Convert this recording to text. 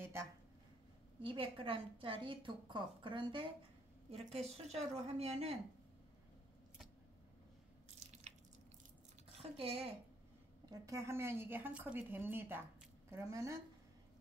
200g짜리 2컵. 그런데 이렇게 수저로 하면은 크게 이렇게 하면 이게 한 컵이 됩니다. 그러면은